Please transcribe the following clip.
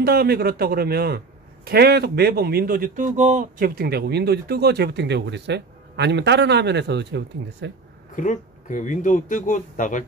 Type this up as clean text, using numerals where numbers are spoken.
다음에 그렇다 그러면 계속 매번 윈도우즈 뜨고 재부팅되고 윈도우즈 뜨고 재부팅되고 그랬어요? 아니면 다른 화면에서도 재부팅 됐어요? 그 윈도우 뜨고 나갈.